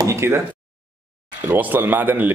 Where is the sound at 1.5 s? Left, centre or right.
Right.